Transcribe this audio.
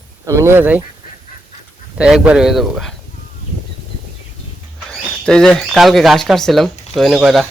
আমি নিয়ে যাই, তাই একবারে হয়ে যাবো গা। তো এই যে কালকে ঘাস কাটছিলাম, তো এনে কয়টা।